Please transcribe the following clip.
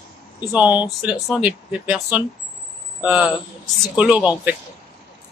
Ce sont des personnes psychologues en fait.